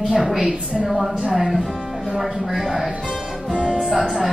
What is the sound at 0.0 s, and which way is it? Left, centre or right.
A woman's voice, centre.